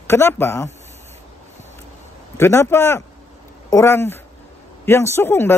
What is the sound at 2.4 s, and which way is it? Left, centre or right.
A man's voice, centre.